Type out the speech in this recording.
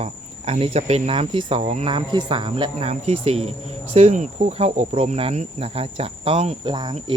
อันนี้จะเป็นน้ำที่ 2 น้ำที่ 3 และน้ำที่ 4 ซึ่งผู้เข้าอบรมนั้นนะคะจะต้องล้างเอง